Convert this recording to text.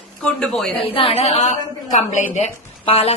കൊണ്ടുപോയത്. ഇതാണ് ആ കംപ്ലൈന്റ്. പാലാ.